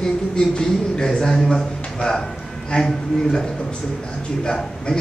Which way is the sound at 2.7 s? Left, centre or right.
Centre.